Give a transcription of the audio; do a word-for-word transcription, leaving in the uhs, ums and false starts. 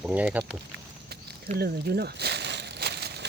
ผมไงครับ เธอเหลืออยู่เนาะ